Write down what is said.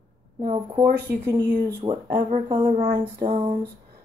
Now, of course, you can use whatever color rhinestones.